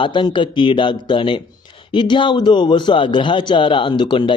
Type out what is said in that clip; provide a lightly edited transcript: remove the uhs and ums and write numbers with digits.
ಆತಂಕಕ್ಕೀಡಾಗ್ತಾನೆ. ಇದ್ಯಾವುದೋ ಹೊಸ ಗ್ರಹಚಾರ ಅಂದುಕೊಂಡ.